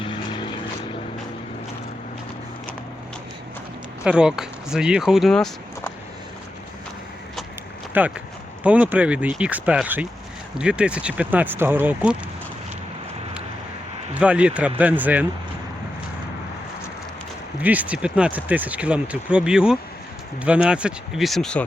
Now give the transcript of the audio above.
Рок заїхав до нас. Так, повнопривідний X1 2015 року. 2 літра бензин. 215 тисяч кілометрів пробігу, 12 800.